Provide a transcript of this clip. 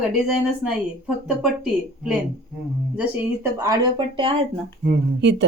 डिझाईनच नाहीये, फक्त पट्टी आहे प्लेन. जशी इथं आडव्या पट्ट्या आहेत ना इथं.